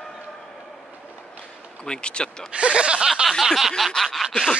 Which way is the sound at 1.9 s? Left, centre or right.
Left.